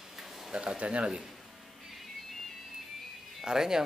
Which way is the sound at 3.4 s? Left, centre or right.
Centre.